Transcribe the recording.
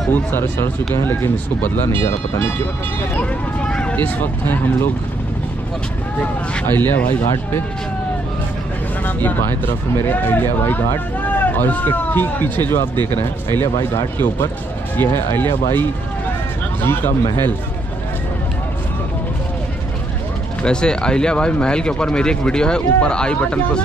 फूल सारे सड़ चुके हैं, लेकिन इसको बदला नहीं जा रहा, पता नहीं क्यों। इस वक्त हैं हम लोग अहिल्याबाई घाट पे। ये बाएं तरफ है मेरे अहिल्याबाई घाट, और इसके ठीक पीछे जो आप देख रहे हैं अहिल्याबाई घाट के ऊपर, यह है अहिल्याबाई जी का महल। वैसे अहिल्याबाई महल के ऊपर मेरी एक वीडियो है, ऊपर आई बटन पर।